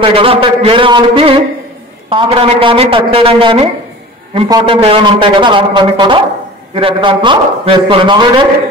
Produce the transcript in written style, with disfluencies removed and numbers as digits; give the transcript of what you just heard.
ఉంటాయి కదా, అంటే వేరే వాళ్ళకి తాకడానికి కానీ టచ్ చేయడం కానీ ఇంపార్టెంట్ ఏమైనా ఉంటాయి కదా, అలాంటివన్నీ కూడా ఈ రెడ్ దాంట్లో వేసుకోవాలి. నౌ.